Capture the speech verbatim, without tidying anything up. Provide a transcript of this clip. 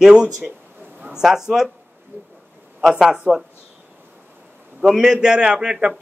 કેવું છે? શાશ્વત, અશાશ્વત. ગમે ત્યારે આપણે ટપકી.